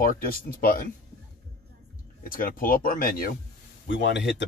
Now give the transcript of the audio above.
Park distance button. It's going to pull up our menu. We want to hit the